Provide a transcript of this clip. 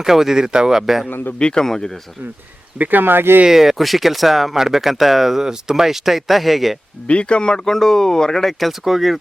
ಓದಿದ್ರಿ ತಾವು ಅಭ್ಯಾಸ? ನಂದು BCom ಆಗಿದೆ ಸರ್. ಬಿಕಾಮ್ ಆಗಿ ಕೃಷಿ ಕೆಲಸ ಮಾಡ್ಬೇಕಂತ ತುಂಬಾ ಇಷ್ಟ ಇತ್ತಾ ಹೇಗೆ? BCom ಮಾಡಿಕೊಂಡು ಹೊರಗಡೆ ಕೆಲ್ಸಕ್ಕೆ ಹೋಗಿ.